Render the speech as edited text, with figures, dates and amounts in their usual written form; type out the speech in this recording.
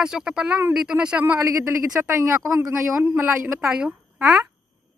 Pasok na pa lang, dito na siya maaligid-aligid sa tainga ko hanggang ngayon. Malayo na tayo. Ha?